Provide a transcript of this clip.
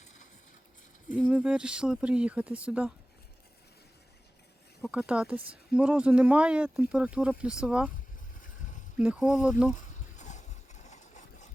І ми вирішили приїхати сюди покататись. Морозу немає, температура плюсова, не холодно.